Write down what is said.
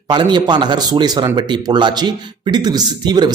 பழனியப்பா நகர், சூளேஸ்வரன்பட்டி, பொள்ளாச்சி பிடித்து தீவிர.